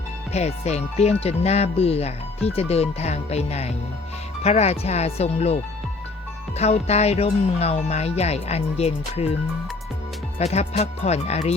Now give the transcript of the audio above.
แผดแสงเปรี้ยงจนน่าเบื่อที่จะเดินทางไปไหน พระราชาทรงหลบ เข้าใต้ร่มเงาไม้ใหญ่อันเย็นครึ้ม ประทับพักผ่อนอริ